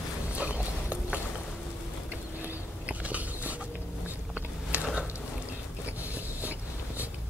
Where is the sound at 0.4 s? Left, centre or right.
Right.